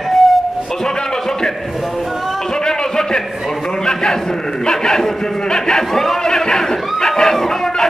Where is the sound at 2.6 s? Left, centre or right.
Left.